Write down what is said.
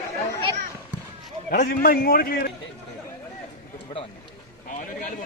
എടാ ജിമ്മ ഇങ്ങോട്ട് ക്ലിയർ. ഇവിടെ വന്നു.